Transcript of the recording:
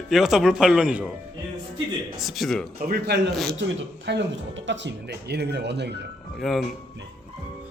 얘가 double pylon이죠. 얘는 스피드예요. 스피드. Double pylon은 이쪽에도 pylon 구조가 똑같이 있는데 얘는 그냥 원형이죠. 얘는 네.